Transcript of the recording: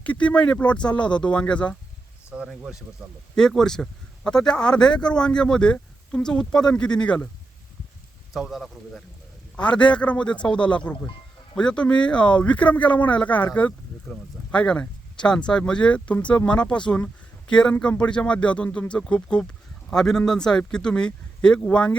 किती महिने प्लॉट चालला होता तो वांग्याचा? साधारण एक वर्षभर चाललो. एक वर्ष. आता त्या अर्ध्या एकर वांग्यामध्ये तुमचं उत्पादन किती निघालं? 14 लाख रुपये झाले मला. अर्ध्या एकरामध्ये 14 लाख रुपये, म्हणजे तुम्ही विक्रम केला म्हणायला काय हरकत विक्रमच. आहे का नाही? छान साहेब, म्हणजे तुमचं मनापासून केरन कंपनीच्या माध्यमातून तुमचं खूप खूप अभिनंदन साहेब, की तुम्ही एक वांगे.